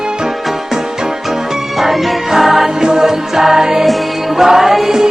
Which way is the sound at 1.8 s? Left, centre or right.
Centre.